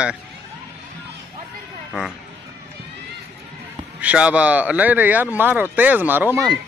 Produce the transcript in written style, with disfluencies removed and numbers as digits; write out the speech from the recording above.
हाँ शाबाश। नहीं नहीं यार, मारो तेज मारो मान।